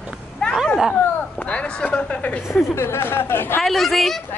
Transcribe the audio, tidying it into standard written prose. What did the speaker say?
Anda. Dinosaur. Hi, Lucy.